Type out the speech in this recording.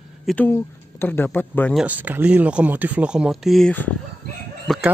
Itu terdapat banyak sekali lokomotif-lokomotif bekas.